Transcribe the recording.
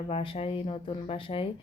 বাসায়, নতুন বাসায়।